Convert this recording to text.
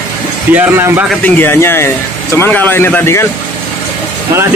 Biar nambah ketinggiannya ya. Cuman kalau ini tadi kan malah.